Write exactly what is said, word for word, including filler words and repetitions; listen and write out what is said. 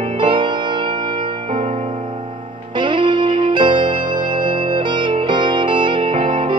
(no speech)